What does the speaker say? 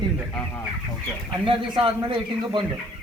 ಹಾಂ ಹಾಂ ಓಕೆ. 12 ದಿವಸ ಆದಮೇಲೆ ಹೀಟಿಂಗ್ ಬಂದು.